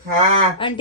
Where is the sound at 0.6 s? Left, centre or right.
Centre.